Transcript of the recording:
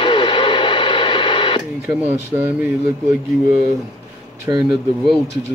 Hey, come on, Stymie. You look like you turned up the voltage.